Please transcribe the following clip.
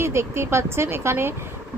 দেখতেই পাচ্ছেন এখানে।